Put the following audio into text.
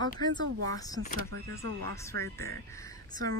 All kinds of wasps and stuff, like there's a wasp right there. So I'm